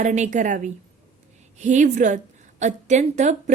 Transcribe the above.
पारणे करावे. हे व्रत अत्यंत.